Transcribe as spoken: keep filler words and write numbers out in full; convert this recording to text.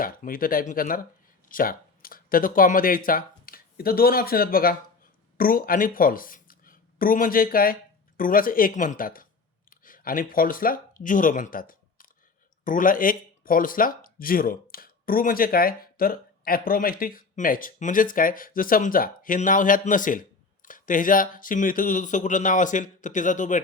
चार. मग इथं टायपिंग करणार चार. तर कॉमा द्यायचा. इथं दोन ऑप्शन आहेत बघा, ट्रू आणि फॉल्स. ट्रू म्हणजे काय? ट्रूलाच एक म्हणतात आणि फॉल्सला झिरो म्हणतात. ट्रूला एक, फॉल्सला झिरो. ट्रू म्हणजे काय? तर ॲप्रोमॅटिक मॅच. म्हणजेच काय, जर समजा हे नाव ह्यात नसेल तर ह्याच्याशी मिळतं दुसरं कुठलं नाव असेल तर त्याचा तो.